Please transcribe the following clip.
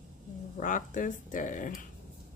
Rock this day.